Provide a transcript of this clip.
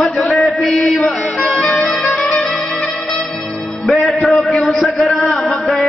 भजले पीव, बैठो क्यों सगराम गए।